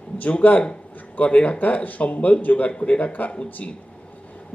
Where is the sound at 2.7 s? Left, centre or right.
Left.